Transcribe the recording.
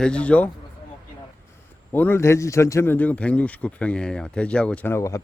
대지죠. 오늘 대지 전체 면적은 169평이에요. 대지하고 전하고.